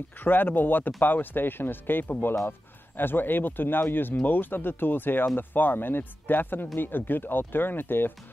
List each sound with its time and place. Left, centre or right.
0.2 s speech: left